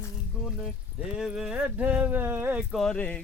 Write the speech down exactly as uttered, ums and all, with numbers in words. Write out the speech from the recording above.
গুনে ঢেবে ঢেবে করে।